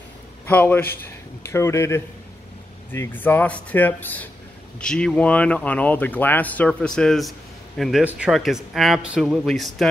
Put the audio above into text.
Polished and coated the exhaust tips, G1 on all the glass surfaces, and this truck is absolutely stunning.